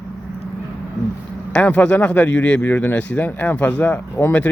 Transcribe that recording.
En fazla ne kadar yürüyebiliyordun eskiden? En fazla 10 metre.